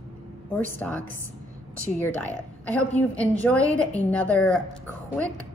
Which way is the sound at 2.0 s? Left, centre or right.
Centre.